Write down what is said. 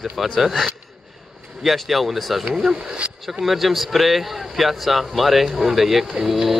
De față. Ea știa unde să ajungem și acum mergem spre Piața Mare, unde e cu